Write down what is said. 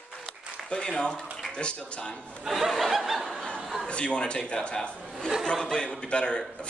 But you know, there's still time. If you want to take that path. Probably it would be better.